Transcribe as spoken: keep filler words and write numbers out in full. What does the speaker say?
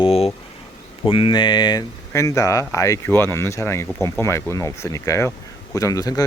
본넷, 휀다 아예 교환 없는 차량이고 범퍼 말고는 없으니까요. 그 점도 생각.